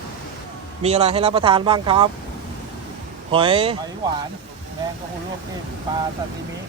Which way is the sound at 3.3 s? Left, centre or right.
Centre.